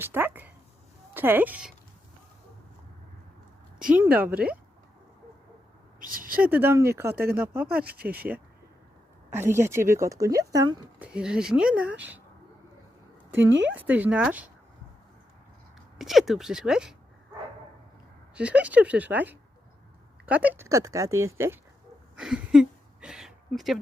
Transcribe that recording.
Tak? Cześć. Dzień dobry. Przyszedł do mnie kotek, no popatrzcie się. Ale ja ciebie, kotku, nie znam. Ty żeś nie nasz. Ty nie jesteś nasz. Gdzie tu przyszłeś? Przyszłeś czy przyszłaś? Kotek czy kotka ty jesteś? Chciał.